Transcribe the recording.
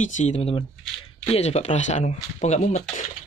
Teman-teman. Iya, coba perasaanmu, apa nggak mumet?